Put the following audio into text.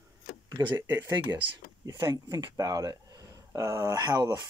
Because it figures. You think about it. How the